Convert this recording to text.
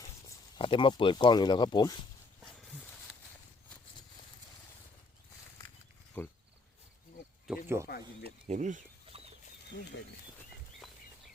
อาจจะมาเปิดกล้องนี่แหละครับผม จกจก เห็น ลูกเบ็ด